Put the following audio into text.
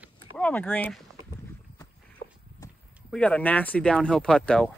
We're on the green. We got a nasty downhill putt though.